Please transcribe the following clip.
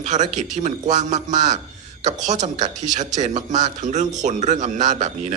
ภารกิจที่มันกว้างมากๆ กับข้อจำกัดที่ชัดเจนมากๆ ทั้งเรื่องคนเรื่องอำนาจแบบนี้นะ